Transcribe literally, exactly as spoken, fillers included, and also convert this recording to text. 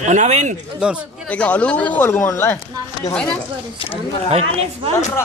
नवीन। एकदम हलु हलु घुमाउनु ल। है।